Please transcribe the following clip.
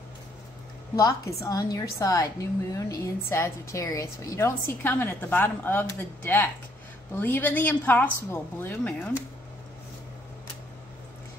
Luck is on your side. New moon in Sagittarius. What you don't see coming at the bottom of the deck. Believe in the impossible. Blue moon.